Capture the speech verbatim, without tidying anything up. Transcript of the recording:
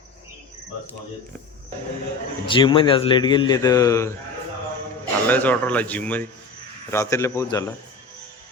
जिममध्ये आज लेट गेले तर आलायच ऑर्डरला जिममध्ये. रात्रीला पाऊस झाला.